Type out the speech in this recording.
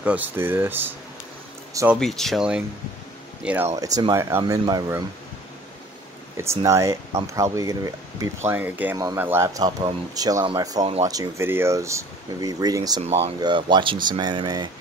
Goes through this. So I'll be chilling, you know, I'm in my room. It's night. I'm probably going to be playing a game on my laptop. I'm chilling on my phone, watching videos, maybe reading some manga, watching some anime.